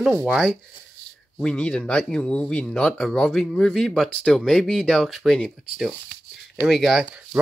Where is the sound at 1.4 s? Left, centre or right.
Centre.